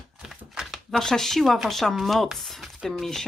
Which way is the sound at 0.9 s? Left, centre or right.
Centre.